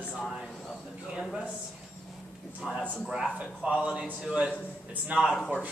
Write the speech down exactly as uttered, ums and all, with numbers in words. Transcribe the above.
Design of the canvas. It has a graphic quality to it. It's not a portrait.